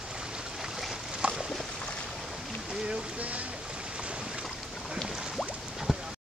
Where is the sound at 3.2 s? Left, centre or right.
Right.